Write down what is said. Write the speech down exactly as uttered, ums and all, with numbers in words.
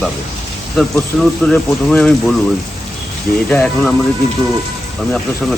পাবে। আপনার প্রশ্নের উত্তরে প্রথমে আমি বলব যে এটা এখন আমাদের কিন্তু আমি আপনার সঙ্গে।